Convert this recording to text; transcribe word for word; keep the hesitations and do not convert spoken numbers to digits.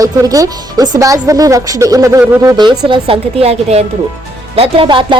ರೈತರಿಗೆ ಈ ಸಮಾಜದಲ್ಲಿ ರಕ್ಷಣೆ ಇಲ್ಲದೆ ಇರುವುದು ಬೇಸರ ಸಂಗತಿಯಾಗಿದೆ ಎಂದರು. ನಂತರ ಮಾತನಾಡಿದ.